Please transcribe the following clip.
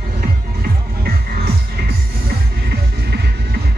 (no speech)